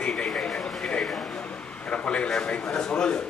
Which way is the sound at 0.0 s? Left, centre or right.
Centre.